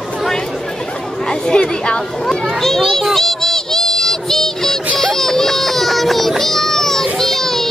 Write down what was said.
I see the alpha.